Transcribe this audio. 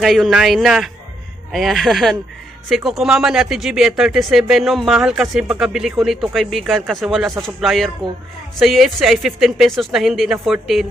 Ngayon 9 na. Ayan. Si Coco Mama ni Ate GB ay 37, no? Mahal kasi pagkabili ko nito, kaibigan, kasi wala sa supplier ko. Sa UFC ay 15 pesos na, hindi na 14.